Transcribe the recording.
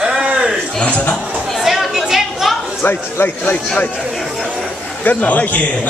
Tunaanza na Light, light, light, light. Gardner, light. Okay.